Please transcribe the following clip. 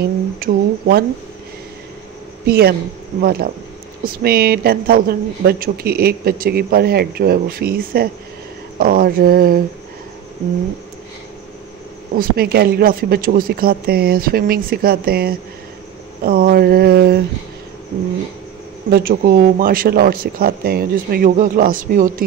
9 to 1 PM वाला। उसमें 10,000 बच्चों की, एक बच्चे की पर हेड जो है वो फ़ीस है। और उसमें कैलीग्राफी बच्चों को सिखाते हैं, स्विमिंग सिखाते हैं और बच्चों को मार्शल आर्ट सिखाते हैं, जिसमें योगा क्लास भी होती।